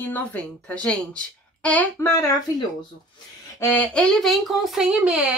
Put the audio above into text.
Gente, é maravilhoso. Ele vem com 100 ml.